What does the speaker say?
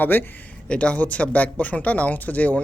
হবে। এটা হচ্ছে ব্যাক পোর্শনটা, না হচ্ছে যে।